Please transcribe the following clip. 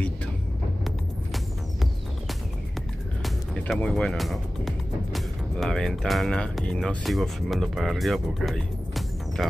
Está muy bueno, ¿no? La ventana, y no sigo filmando para arriba porque ahí está.